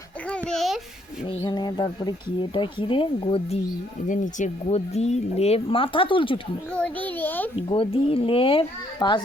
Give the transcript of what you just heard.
এইখানে তারপরে কি, এটা কি রে? গদি। এই যে নিচে গদি লেপ, মাথা তুল চুটকি। গদি লেপ পাশ।